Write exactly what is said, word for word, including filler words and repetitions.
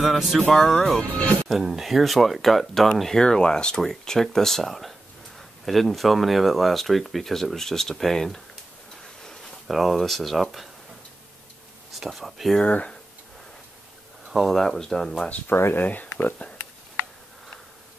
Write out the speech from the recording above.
Than a Subaru. And here's what got done here last week. Check this out. I didn't film any of it last week because it was just a pain. But all of this is up. Stuff up here. All of that was done last Friday, but